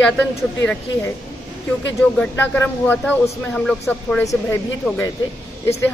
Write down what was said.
एहतियातन छुट्टी रखी है, क्योंकि जो घटनाक्रम हुआ था उसमें हम लोग सब थोड़े से भयभीत हो गए थे, इसलिए।